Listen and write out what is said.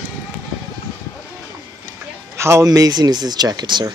How amazing is this jacket, sir?